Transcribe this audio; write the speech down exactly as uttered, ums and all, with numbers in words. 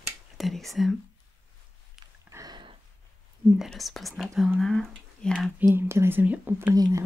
V kterých jsem nerozpoznatelná. Já vím, dělají ze mě úplně jiného.